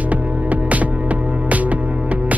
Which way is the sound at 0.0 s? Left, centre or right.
Right.